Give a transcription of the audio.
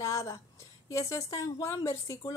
Y eso está en Juan versículo.